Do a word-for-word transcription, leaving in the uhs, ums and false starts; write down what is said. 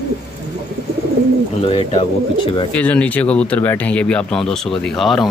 लोहेटा वो पीछे बैठे, जो नीचे कबूतर बैठे हैं ये भी आप तमाम दोस्तों को दिखा रहा हूँ।